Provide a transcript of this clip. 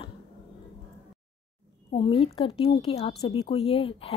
उम्मीद करती हूँ कि आप सभी को ये।